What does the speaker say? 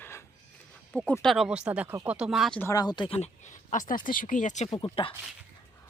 পুকুরটার অবস্থা দেখো, কত মাছ ধরা হতো এখানে। আস্তে আস্তে শুকিয়ে যাচ্ছে পুকুরটা।